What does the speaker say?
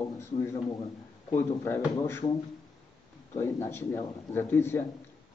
Служиш на Бога. Който прави лошо, той значи няма. Зато се.